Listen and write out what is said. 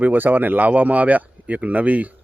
વસાવાને લાવવામાં આવ્યા. એક નવી